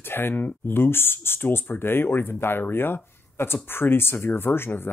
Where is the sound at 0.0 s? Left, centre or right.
Left.